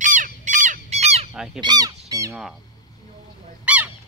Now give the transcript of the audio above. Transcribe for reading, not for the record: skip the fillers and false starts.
I keep it sing off.